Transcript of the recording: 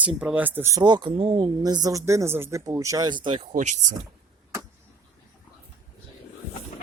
Всім привезти в срок. Ну, не завжди виходить так, як хочеться.